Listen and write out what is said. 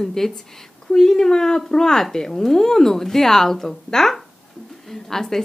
Sunteți cu inima aproape, unul de altul, da? Asta.